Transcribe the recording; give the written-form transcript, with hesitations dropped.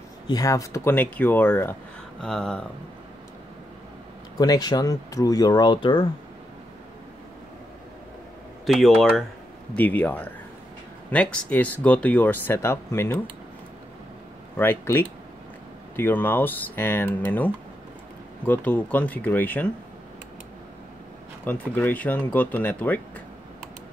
You have to connect your connection through your router to your DVR. Next is go to your setup menu, right click to your mouse and menu, go to configuration, go to network.